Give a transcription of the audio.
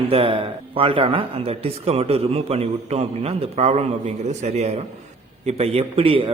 அந்த ஃபால்ட்டான அந்த டிஸ்கை மட்டும் ரிமூவ் பண்ணி விட்டோம் அப்படின்னா அந்த ப்ராப்ளம் அப்படிங்கிறது சரியாயிரும். இப்போ எப்படி